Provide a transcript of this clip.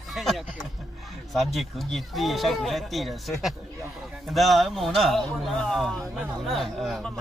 Xav ncig kwv ncig tij saib kwv saib tij lawm xwb. Ntawd mus na.